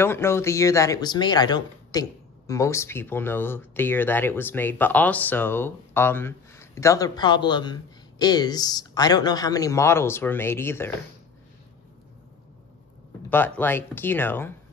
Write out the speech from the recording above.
Don't know the year that it was made. I don't think most people know the year that it was made. But also, the other problem is I don't know how many models were made either. But, like, you know,